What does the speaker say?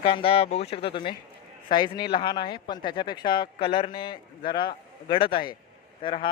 कांदा बघू शकता तुम्ही, साईजनी लहान आहे पण त्याच्यापेक्षा कलरने जरा गडद आहे. तर हा.